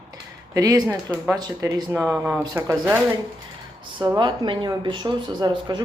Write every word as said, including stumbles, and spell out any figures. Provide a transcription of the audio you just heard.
Різне тут, бачите, різна всяка зелень. Салат мені обійшовся, зараз скажу.